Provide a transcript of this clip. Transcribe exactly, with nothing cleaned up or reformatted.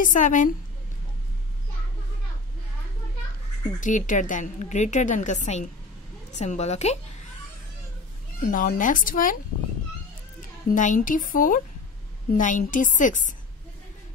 Seven greater than, greater than का sign symbol. Okay, now next one, ninety four ninety six.